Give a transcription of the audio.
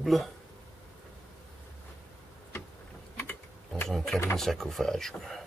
Dans une cabine sarcophage.